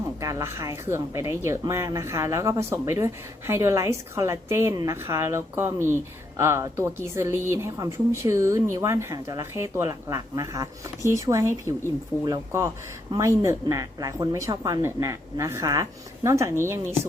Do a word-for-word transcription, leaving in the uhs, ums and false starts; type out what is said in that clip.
ของการระคายเคืองไปได้เยอะมากนะคะ แล้วก็ผสมไปด้วย hydrolyzed คอลลาเจนนะคะ แล้วก็มี ตัวกลีเซอรีนให้ความชุ่มชื้น มีว่านหางจระเข้ตัวหลักๆนะคะ ที่ช่วยให้ผิวอิ่มฟูแล้วก็ไม่เหนอะหนะ หลายคนไม่ชอบความเหนอะหนะนะคะ นอกจากนี้ยังมี